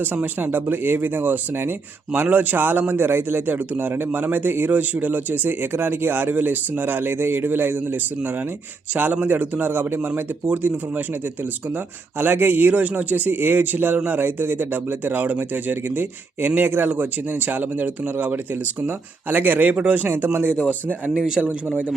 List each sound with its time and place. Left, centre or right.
0.0 s a man's voice: right
12.2 s speech: right
12.7 s a man's voice: right
16.9 s a man's voice: right